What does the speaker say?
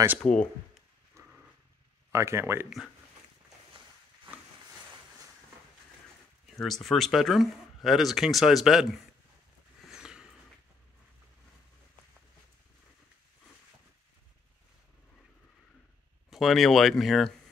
Nice pool. I can't wait. Here's the first bedroom. That is a king-size bed. Plenty of light in here.